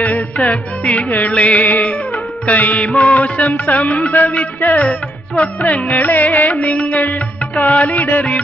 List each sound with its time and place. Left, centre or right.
0.0 s music: left
2.4 s carnatic music: left
7.9 s music: left